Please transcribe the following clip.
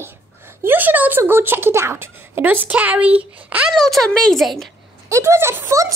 You should also go check it out. It was scary and also amazing. It was at Fun.